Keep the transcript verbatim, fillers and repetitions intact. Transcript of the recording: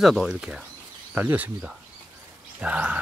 자도 이렇게 달렸습니다. 야.